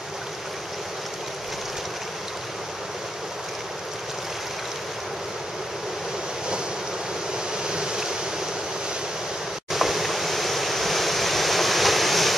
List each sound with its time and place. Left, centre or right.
7.6 s waves: centre
9.7 s waves: centre